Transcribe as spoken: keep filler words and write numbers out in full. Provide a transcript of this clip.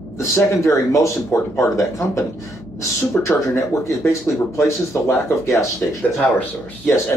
The secondary most important part of that company. The supercharger network is basically replaces the lack of gas stations. The power source. Yes, and